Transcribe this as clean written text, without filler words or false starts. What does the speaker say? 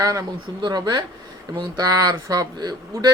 এবং সুন্দর হবে এবং তার সব উঠে।